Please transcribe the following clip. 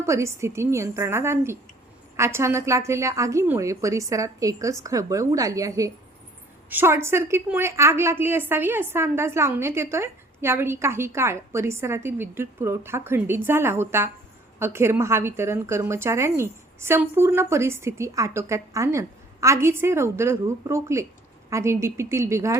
परिस्थिती नियंत्रणात आणली. अचानक लागलेल्या आगीमुळे परिसरात एकच खळबळ उडाली आहे. शॉर्ट सर्किटमुळे आग लागली असावी असा अंदाज लावण्यात येतोय. यावेळी काही काळ परिसरातील विद्युत पुरवठा खंडित झाला होता. अखेर महावितरण कर्मचाऱ्यांनी संपूर्ण परिस्थिती आटोक्यात आणत आगीचे रौद्र रूप रोखले आणि डीपीतील बिघाड.